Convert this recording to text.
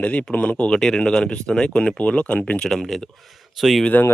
ఇప్పుడు మనకు 1, 2 కనిపిస్తున్నాయి. కొన్ని పువ్వులు కనిపించడం లేదు. సో ఈ విధంగా.